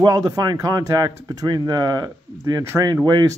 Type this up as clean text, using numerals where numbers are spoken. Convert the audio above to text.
Well-defined contact between the entrained waste